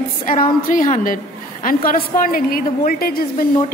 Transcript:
It's around 300, and correspondingly the voltage has been noted.